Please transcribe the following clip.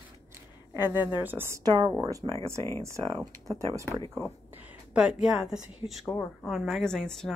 And then there's a Star Wars magazine, so I thought that was pretty cool. But yeah, that's a huge score on magazines tonight.